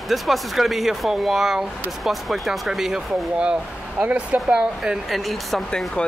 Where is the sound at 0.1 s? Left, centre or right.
Centre.